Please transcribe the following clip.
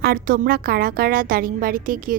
আর তোমরা কারা কারা দারিংবাড়িতে গিয়ে